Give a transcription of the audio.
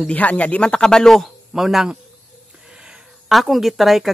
Diha niya di man ta kabalo, mao nang akong gitry.